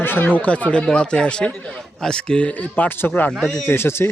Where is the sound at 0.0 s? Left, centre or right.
Left.